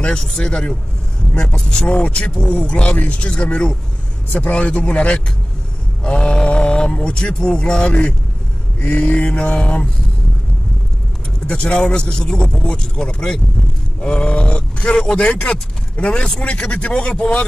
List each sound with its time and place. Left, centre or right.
0.1 s speech: centre
1.9 s speech: left
11.5 s speech: left